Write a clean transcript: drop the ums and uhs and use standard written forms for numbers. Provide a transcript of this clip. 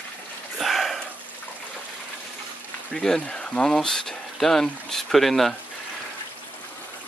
Pretty good. I'm almost done. Just put in the